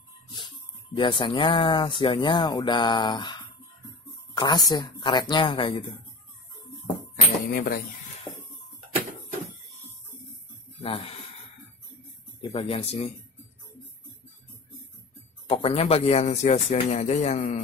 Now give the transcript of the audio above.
Biasanya sealnya udah keras ya, karetnya kayak gitu. Kayak ini, Bray. Nah, di bagian sini. Pokoknya bagian seal-sealnya aja yang